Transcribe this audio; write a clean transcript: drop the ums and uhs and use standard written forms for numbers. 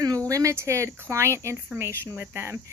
Limited client information with them.